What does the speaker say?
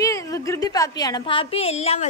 വികൃതി പാപ്പിയാണ്. പാപ്പി എല്ലാം.